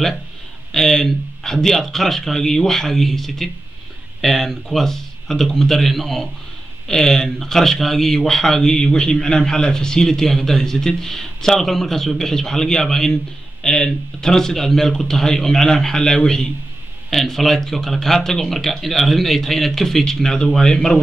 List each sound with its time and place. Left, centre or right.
0.7 s speech: centre